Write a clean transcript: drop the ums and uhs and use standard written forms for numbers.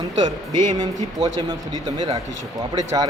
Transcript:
અંતર 2 એમએમથી 5 એમએમ સુધી તમે રાખી શકો. આપણે 4.